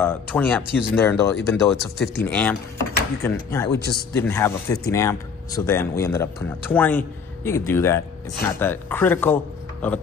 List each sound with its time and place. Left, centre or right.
0.0 s speech: centre
3.7 s a man's voice: left
4.2 s speech: centre